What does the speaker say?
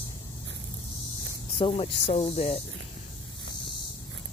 So much so that